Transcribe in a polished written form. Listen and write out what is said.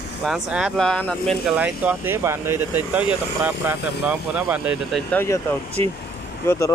ឡានស្អាតឡានអត់មានកន្លែងទាស់ទេបាទនៅតែទិញទៅយកទៅប្រើប្រាស់តែម្ដងបងណាបាទនៅតែទិញទៅយកទៅជិះយកទៅ។